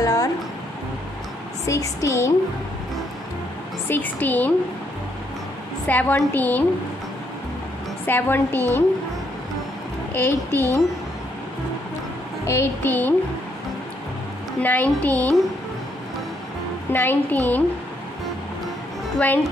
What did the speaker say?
Color 16, 16, 17, 17, 18, 18, 19, 19, 20.